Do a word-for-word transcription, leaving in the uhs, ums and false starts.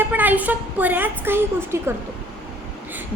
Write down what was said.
आपण आयुष्यात बऱ्याच काही गोष्टी करतो.